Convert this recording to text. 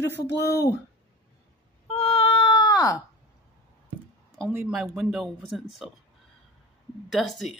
Beautiful blue. Ah! Only my window wasn't so dusty.